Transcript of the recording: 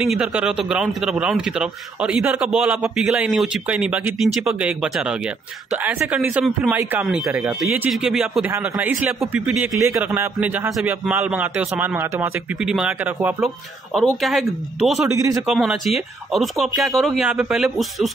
इधर कर रहे हो तो ग्राउंड की तरफ, ग्राउंड की तरफ, और इधर का बॉल आपका पिघला ही नहीं, वो चिपका ही नहीं, बाकी तीन चिपक गए, एक बचा रह गया। तो ऐसे कंडीशन में फिर माइक काम नहीं करेगा। तो ये चीज़ के भी आपको ध्यान रखना है, इसलिए आपको पीपीडी एक लेकर रखना है अपने, जहां से भी आप माल मंगाते हो, सामान मंगाते हो, वहां से एक पीपीडी मंगा के रखो आप लोग। और वो क्या है, 200 डिग्री से कम होना चाहिए। और उसको आप क्या करो कि यहाँ पे पहले उस